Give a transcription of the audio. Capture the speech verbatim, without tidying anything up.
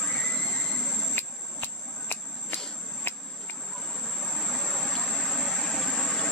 (no speech)